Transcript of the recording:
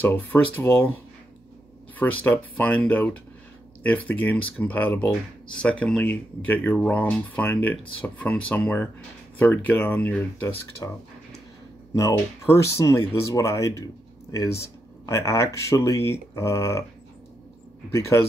So first of all, first step, find out if the game's compatible. Secondly, get your ROM, find it from somewhere. Third, get it on your desktop. Now, personally, this is what I do, is I actually, because